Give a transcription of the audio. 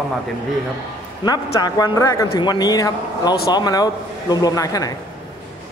มาเต็มที่ครับ นับจากวันแรกจนถึงวันนี้นะครับ เราซ้อมมาแล้วรวมๆนานแค่ไหน